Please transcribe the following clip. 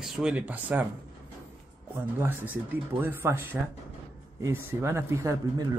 Suele pasar cuando hace ese tipo de falla es, se van a fijar primero.